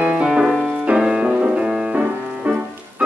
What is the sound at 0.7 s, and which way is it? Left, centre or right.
Music, right.